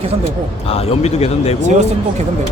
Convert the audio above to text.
개선되고 아, 연비도 개선되고 제어성도 개선되고.